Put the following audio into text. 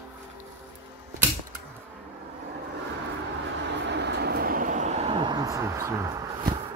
Ну, в принципе, все.